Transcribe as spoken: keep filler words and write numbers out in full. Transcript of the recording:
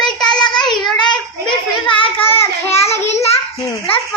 त्याला का हिरोडा मी free fire खेळायला गेला. हम्म.